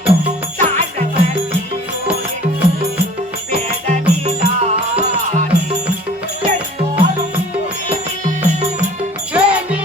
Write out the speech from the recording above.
தாழ்ந்தவர் கீழோர் என்று பேதமில்லாதே எல்லோரும் முடிவில்.